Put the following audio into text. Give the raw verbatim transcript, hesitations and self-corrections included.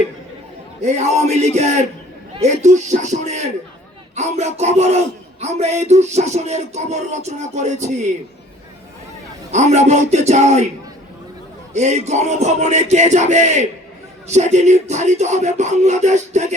এই আওয়ামী লীগের এই দুঃশাসনের আমরা কবর আমরা এই দুঃশাসনের কবর রচনা করেছি। আমরা বলতে চাই, এই গণভবনে কে যাবে সেটি নির্ধারিত হবে বাংলাদেশ থেকে।